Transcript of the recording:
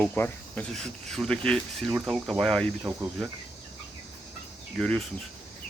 Tavuk var. Mesela şuradaki silver tavuk da bayağı iyi bir tavuk olacak. Görüyorsunuz.